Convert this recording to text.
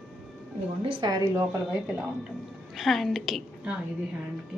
ఇదిగోండి, శారీ లోపల వైపు ఇలా ఉంటుంది. హ్యాండ్కి. ఇది హ్యాండ్కి.